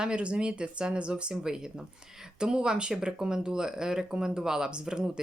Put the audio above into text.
Самі розумієте, це не зовсім вигідно. Тому вам ще б рекомендувала б звернутися.